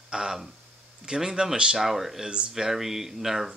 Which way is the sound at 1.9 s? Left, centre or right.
Centre.